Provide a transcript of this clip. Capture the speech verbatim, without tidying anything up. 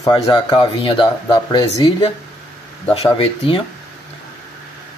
Faz a cavinha da, da presilha, da chavetinha.